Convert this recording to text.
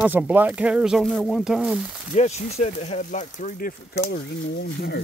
Some black hairs on there one time. Yeah, she said it had like 3 different colors in the one hair.